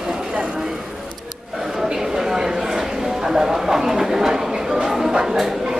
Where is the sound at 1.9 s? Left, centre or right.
Centre.